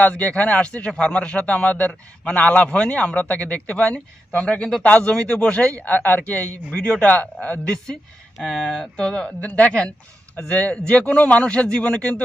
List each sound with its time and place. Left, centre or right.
0.0 s a man's voice: left